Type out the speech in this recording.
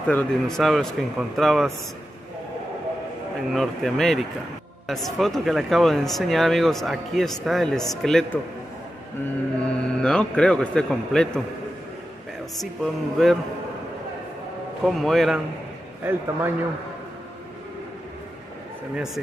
De los dinosaurios que encontrabas en Norteamérica. Las fotos que le acabo de enseñar, amigos, aquí está el esqueleto. No creo que esté completo, pero sí podemos ver cómo eran, el tamaño. Se me hace.